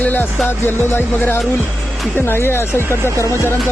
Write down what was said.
असतात, yellow line वगैरे हा रूल इथे नाही आहे असं इकडच्या कर्मचाऱ्यांचं.